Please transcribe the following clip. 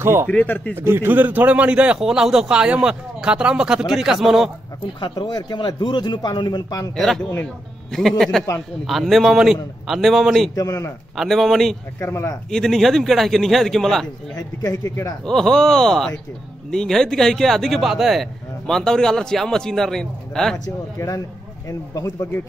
भितरे तरती ढिठू दर थोड़े मानी दे, खोला हुदा कायम खतरा मा खतरकी रई एकासे मनो। अक्कुन खतरो एरके मला दू रोज नू पान ओनी मन पान एरा? दे ओने। दू रोज नू पान ओनी। अन्ने मा मनी, अन्ने मा मनी। चिंता मना ना। अन्ने मा मनी। अक्कर मला। ईद निंग्है दिम केड़ा हिके, निंग्है दिके मला। निंग्है दिका हिके केड़ा। ओहो। हिके। निंग्है दिका हिके, अदिगे बात है। हाँ। मानता उरी आलर चिआ मा चिनर नीन। हैं? और केड़न एन बहुत बग्गे।